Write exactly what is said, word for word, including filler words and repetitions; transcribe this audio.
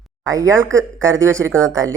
അയാൾക്ക് കരുതി വെച്ചിരിക്കുന്ന തല്ല്.